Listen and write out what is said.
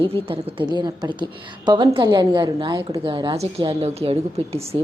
ఏవీ తనకు తెలియనప్పటికీ పవన్ కళ్యాణ్ గారు నాయకుడిగా రాజకీయాల్లోకి అడుగుపెట్టి సేవ.